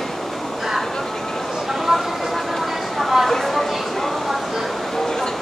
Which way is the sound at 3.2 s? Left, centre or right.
Centre.